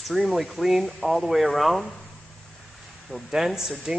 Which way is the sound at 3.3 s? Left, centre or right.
Centre.